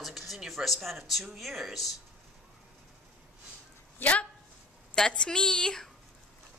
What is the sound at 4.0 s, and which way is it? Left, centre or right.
Speech, left.